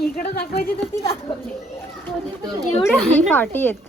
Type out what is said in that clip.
इकडे दाखवायची तर ती दाखवली. ही फाटी आहेत.